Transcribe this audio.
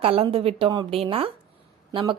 கலந்து விட்டோம் அப்படின்னா நமக்கு.